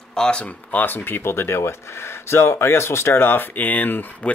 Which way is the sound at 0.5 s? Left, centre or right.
Left.